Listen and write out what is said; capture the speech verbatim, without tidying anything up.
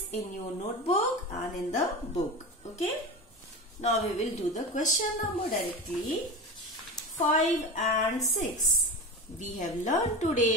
In your notebook and in the book. Okay. Now we will do the question number directly. five and six. We have learned today.